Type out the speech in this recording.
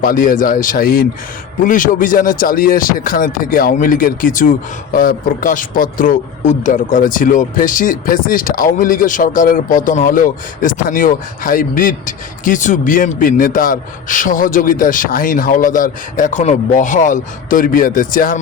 পালিয়ে যায় শাহীন। পুলিশ অভিযানে চালিয়ে সেখানে থেকে আওয়ামী লীগের কিছু প্রকাশপত্র উদ্ধার করেছিল। ফ্যাসিস্ট আওয়ামী লীগের সরকারের পতন হলেও স্থানীয় হাইব্রিড কিছু বিএনপি নেতার সহযোগিতায় শাহীন হাওলাদার এখনও বহাল তরবিয়তে। চেয়ারম্যান।